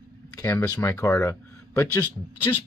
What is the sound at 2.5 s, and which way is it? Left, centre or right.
Speech, left.